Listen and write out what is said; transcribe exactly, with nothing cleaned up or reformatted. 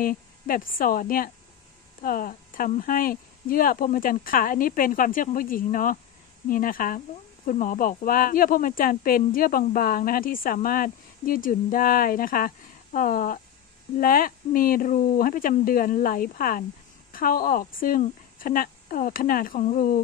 แบบสอดเนี่ย ทำให้เยื่อพรหมจรรย์ขาดอันนี้เป็นความเชื่อของผู้หญิงเนาะนี่นะคะ คุณหมอบอกว่าเยื่อพรหมจรรย์เป็นเยื่อบางๆนะคะที่สามารถยืดหยุ่นได้นะคะ และมีรูให้ประจำเดือนไหลผ่านเข้าออกซึ่งขนาดขนาดของรู